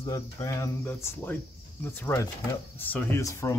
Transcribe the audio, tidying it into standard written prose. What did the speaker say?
That band that's light, that's red. Yep. So he is from